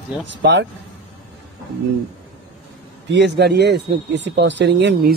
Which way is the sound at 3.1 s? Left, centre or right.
Right.